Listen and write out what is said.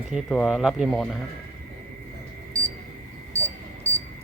ที่ตัวรับรีโมทนะฮะ